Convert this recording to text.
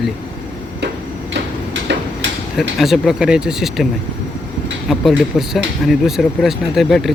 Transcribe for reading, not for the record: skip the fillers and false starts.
तर अशा प्रकारे याचं सिस्टम आहे अप्पर डिपरचं. आणि दुसरा प्रश्न आता बॅटरी.